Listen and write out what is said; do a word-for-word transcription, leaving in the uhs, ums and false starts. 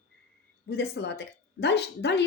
Буде салатик. Далі, далі.